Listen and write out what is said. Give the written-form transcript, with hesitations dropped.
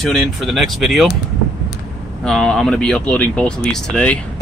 Tune in for the next video. I'm going to be uploading both of these today.